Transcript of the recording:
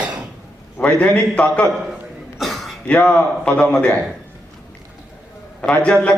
वैधानिक ताकद या पदामध्ये आहे. राज्यातल्या.